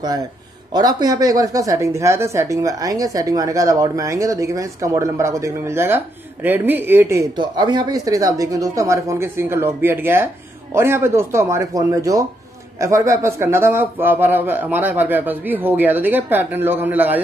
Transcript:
है। और आपको यहाँ पे एक बार इसका सेटिंग दिखाया था, सेटिंग में आएंगे, सेटिंग में आने के बाद अबाउट में आएंगे तो देखिए फ्रेंड्स इसका मॉडल नंबर आपको देखने को मिल जाएगा Redmi 8A। तो अब यहाँ पे इस तरह से आप देखेंगे दोस्तों हमारे फोन के स्क्रीन का लॉक भी हट गया है। और यहाँ पे दोस्तों हमारे फोन में जो FRP bypass करना था हमारा FRP bypass भी हो गया। तो देखिए पैटर्न लॉक हमने लगा दिया।